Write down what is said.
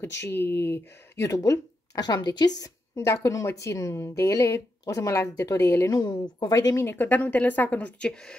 Cât și YouTube-ul. Așa am decis. Dacă nu mă țin de ele, o să mă las de tot de ele. Nu, că vai de mine, că dar nu te lăsa, că nu știu ce.